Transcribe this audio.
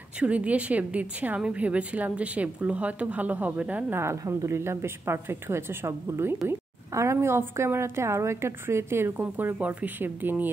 ছুরি দিয়ে শেপ দিচ্ছি। আমি ভেবেছিলাম যে শেপগুলো হয়তো ভালো হবে না, না আলহামদুলিল্লাহ বেশ পারফেক্ট হয়েছে সবগুলোই। আর আমি অফ ক্যামেরাতে আরও একটা ট্রেতে এরকম করে বরফি শেপ দিয়ে নিয়ে।